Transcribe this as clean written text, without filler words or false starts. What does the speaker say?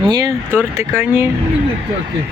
Ні, тортика ні. Мені так.